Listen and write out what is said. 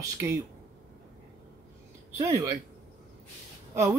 scale. So anyway, we